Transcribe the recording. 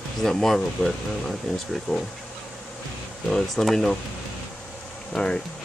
It's not Marvel, but I think it's pretty cool. So just let me know. Alright.